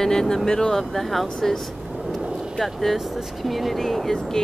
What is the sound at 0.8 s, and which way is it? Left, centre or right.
Speech, centre.